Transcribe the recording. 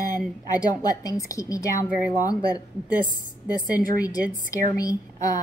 And I don't let things keep me down very long, but this injury did scare me.